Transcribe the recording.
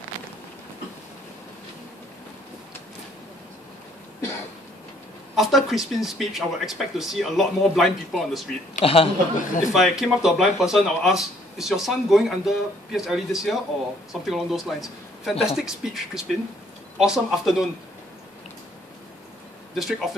After Crispin's speech, I would expect to see a lot more blind people on the street. If I came up to a blind person, I would ask, is your son going under PSLE this year or something along those lines? Fantastic speech, Crispin. Awesome afternoon. District Office.